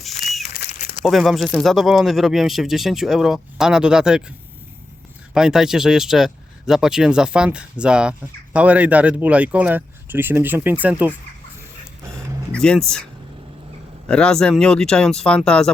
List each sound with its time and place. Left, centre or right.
0.5 s crumpling: left
1.0 s speech: centre
12.5 s speech: centre
14.1 s speech: centre